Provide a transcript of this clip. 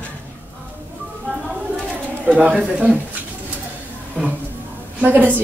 Dhugaa kee feetame. Baga.